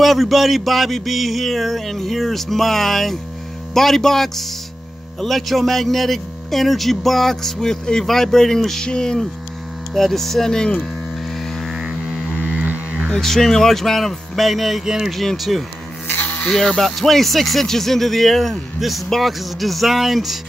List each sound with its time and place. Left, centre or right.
0.0 s speech: centre
11.6 s music: centre
12.5 s a sound: right
13.1 s speech: centre
14.9 s speech: centre
15.1 s speech: centre
16.1 s a sound: left
16.4 s speech: centre